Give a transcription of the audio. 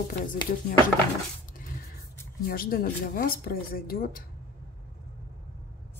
Произойдет неожиданно. Неожиданно для вас произойдет.